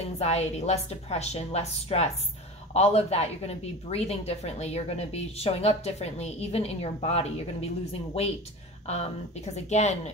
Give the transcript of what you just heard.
Anxiety, less depression, less stress, all of that. You're going to be breathing differently. You're going to be showing up differently, even in your body. You're going to be losing weight because again,